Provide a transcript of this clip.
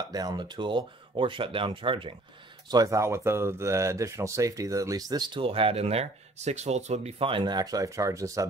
Down the tool or shut down charging. So I thought with the additional safety that at least this tool had in there, 6 volts would be fine. Actually, I've charged this up.